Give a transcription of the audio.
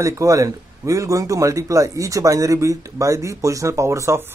Equivalent, we will going to multiply each binary bit by the positional powers of